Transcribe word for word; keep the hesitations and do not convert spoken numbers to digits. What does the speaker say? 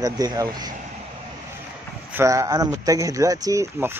دي قوي. فأنا متجه دلوقتي المفروض.